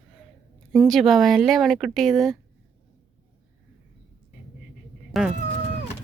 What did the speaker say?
5 പവൻ അല്ലേ മണിക്കുട്ടി ഇത്?